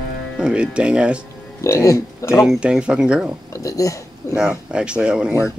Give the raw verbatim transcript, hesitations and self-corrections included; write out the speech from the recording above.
I'm gonna be a dang ass, dang, dang, dang fucking girl. No, actually, that wouldn't work.